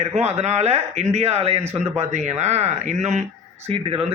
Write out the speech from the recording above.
இருக்கும். அதனால் India alliance வந்து பார்த்தீங்கன்னா இன்னும் சீட்டுகள் வந்து.